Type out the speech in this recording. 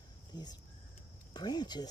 These branches.